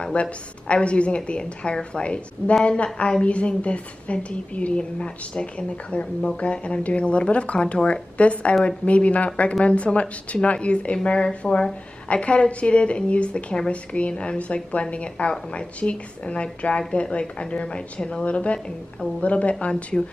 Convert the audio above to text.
My lips. I was using it the entire flight. Then I'm using this Fenty Beauty Matchstix in the color Mocha, and I'm doing a little bit of contour. This I would maybe not recommend so much to not use a mirror for. I kind of cheated and used the camera screen. I'm just like blending it out on my cheeks, and I dragged it like under my chin a little bit and a little bit onto